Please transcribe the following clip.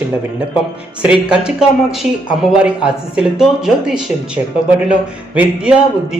చిన్న విన్నపం. శ్రీ కంచికామాక్షి అమ్మవారి ఆశీస్సులతో జ్యోతిష్యం చెప్పబడును. విద్యా, ఉద్యోగ.